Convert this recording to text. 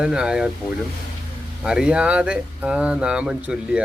ആയാൽ പോലും അറിയാതെ ആ നാമം ചൊല്ലിയാൽ.